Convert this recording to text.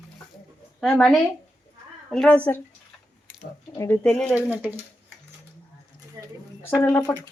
మణి వెళ్ళరా సార్, ఇది తెలియలేదు నాకు. ఒకసారి ఎలా పట్టు.